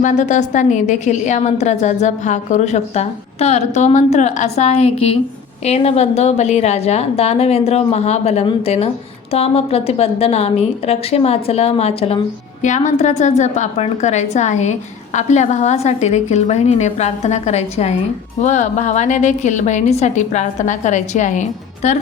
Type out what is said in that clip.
बांधत असताना देखील या मंत्राचा जप हा करू शकता. तर तो मंत्र असा आहे की येन बद्धो बलिराजा दानवेंद्र महाबलम तेन त्वाम प्रतिबद्धनामी रक्षेमाचलमाचलम. या मंत्राचा जप आपण करायचा आहे. आपल्या भावासाठी देखील बहिणीने प्रार्थना करायची आहे व भावाने देखील बहिणीसाठी प्रार्थना करायची आहे. तर.